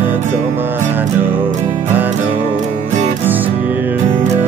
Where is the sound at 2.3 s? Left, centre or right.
Right.